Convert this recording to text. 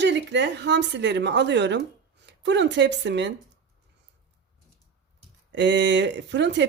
Öncelikle hamsilerimi alıyorum. Fırın tepsimin.